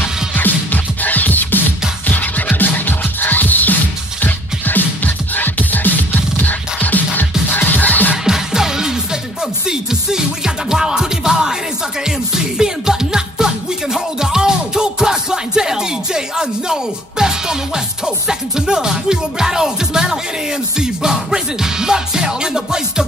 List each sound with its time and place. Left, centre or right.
0.4 s music: left
8.3 s music: centre
12.5 s music: centre